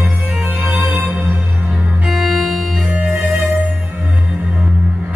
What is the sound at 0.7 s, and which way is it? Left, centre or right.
Music, right.